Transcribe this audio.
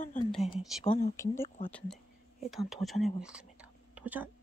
했는데 집어넣기 힘들 것 같은데 일단 도전해보겠습니다. 도전!